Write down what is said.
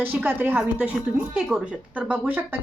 जशी कात्री हवी तशी तुम्ही हे करू शकता. तर बघू शकता.